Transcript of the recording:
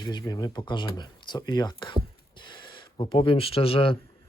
Weźmiemy, pokażemy co i jak. Bo powiem szczerze,